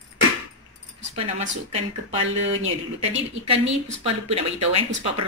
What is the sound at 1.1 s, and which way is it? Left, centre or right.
Speech, centre.